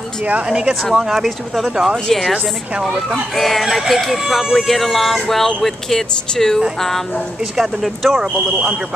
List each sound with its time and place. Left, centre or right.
0.2 s a woman's voice: right
0.5 s speech: centre
0.9 s speech: centre
3.3 s speech: centre
7.5 s speech: centre
8.5 s a woman's voice: right